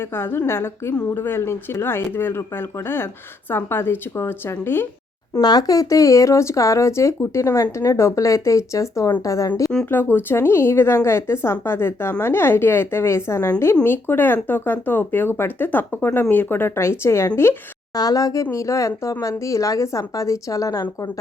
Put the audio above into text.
కాదు, నెలకి 3000 నుంచి 5000 రూపాయలు కూడా సంపాదించుకోవచ్చండి. నాకైతే ఏ రోజుకి ఆ రోజే కుట్టిన వెంటనే డబ్బులు అయితే ఇచ్చేస్తూ ఉంటుందండి. ఇంట్లో కూర్చొని ఈ విధంగా అయితే సంపాదిద్దామని ఐడియా అయితే వేశానండి. మీకు కూడా ఎంతో కొంత ఉపయోగపడితే తప్పకుండా మీరు కూడా ట్రై చేయండి. అలాగే మీలో ఎంతోమంది ఇలాగే సంపాదించాలని అనుకుంటారు.